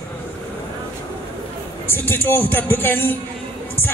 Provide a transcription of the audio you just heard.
ስትጮህ ጠብቀን።